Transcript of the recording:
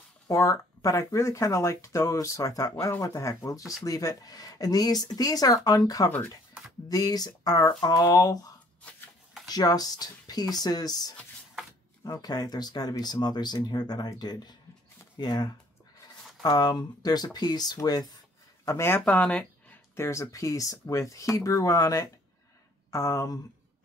But I really kind of liked those, so I thought, well, what the heck, we'll just leave it. And these are uncovered. These are all just pieces. Okay, there's got to be some others in here that I did. Yeah. There's a piece with a map on it. There's a piece with Hebrew on it.